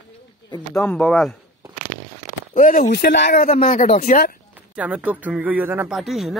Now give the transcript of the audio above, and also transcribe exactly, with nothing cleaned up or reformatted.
एकदम बवाल। ओ त हुसे लाग्यो त माका ढक्सी यार। हाम्रो तोप थुमीको योजना पार्टी होइन।